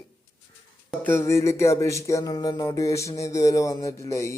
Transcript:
പദ്ധതിയിലേക്ക് അപേക്ഷിക്കാനുള്ള നോട്ടിഫിക്കേഷൻ ഇതുവരെ വന്നിട്ടില്ല.